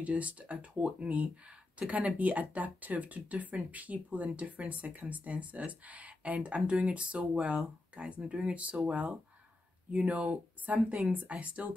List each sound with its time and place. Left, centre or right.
0.0 s speech: right